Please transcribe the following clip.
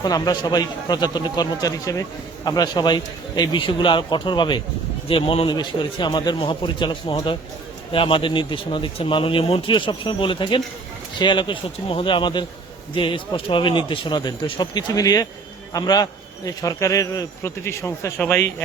এখন আমরা সবাই প্রজাতন্ত্রের কর্মচারী হিসেবে আমরা সবাই এই বিষয়গুলো আরো কঠোরভাবে যে মনোনিবেশ করেছি। আমাদের মহাপরিচালক মহোদয় আমাদের নির্দেশনা দিচ্ছেন, মাননীয় মন্ত্রীও সবসময় বলে থাকেন, সে এলাকার সচিব মহোদয় আমাদের যে স্পষ্টভাবে নির্দেশনা দেন। তো সব কিছু মিলিয়ে আমরা সরকারের প্রতিটি সংস্থা সবাই।